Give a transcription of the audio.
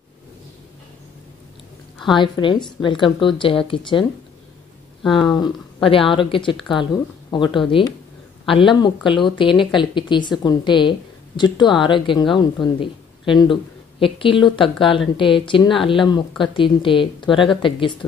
Hi friends, welcome to Jaya kitchen. 10 ఆరోగ్య చిట్కాలు. ఒకటోది, అల్లం ముక్కలు తేనె కలిపి తీసుకుంటే జుట్టు ఆరోగ్యంగా ఉంటుంది. 2, ఎక్కిళ్ళు తగ్గాలంటే చిన్న అల్లం ముక్క తింటే త్వరగా తగ్గిస్తుంది.